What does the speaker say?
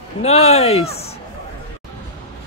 Nice.